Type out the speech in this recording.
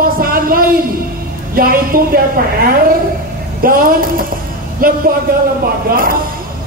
Kekuasaan lain, yaitu DPR dan lembaga-lembaga.